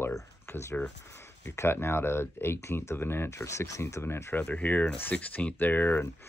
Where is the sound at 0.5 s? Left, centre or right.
Left.